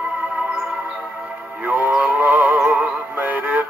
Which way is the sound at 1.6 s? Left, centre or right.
Right.